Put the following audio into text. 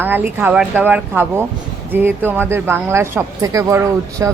বাঙালি খাবার দাবার খাবো, যেহেতু আমাদের বাংলার সবথেকে বড় উৎসব।